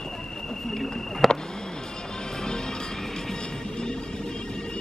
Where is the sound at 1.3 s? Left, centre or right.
Centre.